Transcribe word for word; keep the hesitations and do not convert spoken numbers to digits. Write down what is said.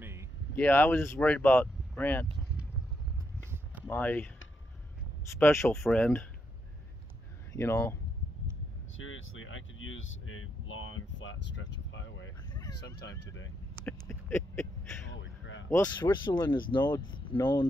Me. Yeah, I was just worried about Grant, my special friend, you know. Seriously, I could use a long, flat stretch of highway sometime today. Holy crap. Well, Switzerland is known, known.